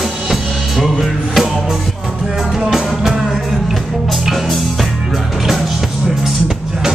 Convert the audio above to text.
Moving forward, pop and blow my mind. Right cash respects.